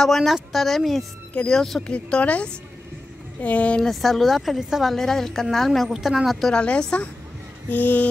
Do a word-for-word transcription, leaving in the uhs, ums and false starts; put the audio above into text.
Buenas tardes, mis queridos suscriptores. Eh, les saluda Felisa Valera del canal Me Gusta la Naturaleza. Y